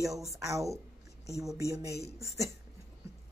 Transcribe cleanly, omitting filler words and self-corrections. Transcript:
Out. You will be amazed.